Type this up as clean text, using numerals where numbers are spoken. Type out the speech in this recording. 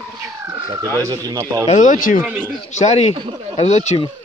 Tak to bude zatím na pauzu. Já to točím. Šary, já to točím.